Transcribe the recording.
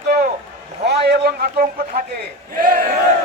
ভয় এবং আতঙ্ক থাকে।